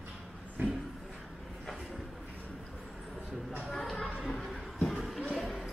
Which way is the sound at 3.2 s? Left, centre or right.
Centre.